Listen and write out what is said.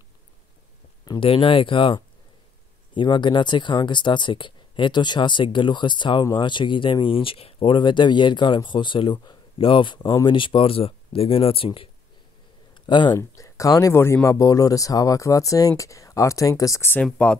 Դե նայեք, հա։ Հիմա գնացեք հանգստացեք, հետո չասեք գլուխս ցավում ա, չգիտեմ ինչ, որովհետև երկար եմ խոսելու։ Լավ, ամեն ինչ պարզ ա, դե գնացինք։ Ըհը, քանի որ հիմա բոլորս հավաքված ենք, արդեն կսկսեմ։